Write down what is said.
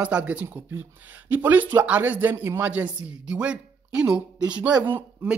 Start getting confused. The police to arrest them emergency. The way, they should not even make.